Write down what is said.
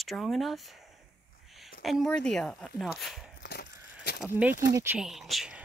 Strong enough and worthy enough of making a change.